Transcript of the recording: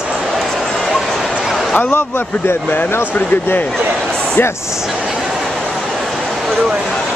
I love Left 4 Dead, man. That was a pretty good game. Yes. Yes. We're doing.